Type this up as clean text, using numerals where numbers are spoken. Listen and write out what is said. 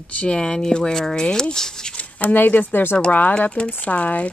January. And there's a rod up inside.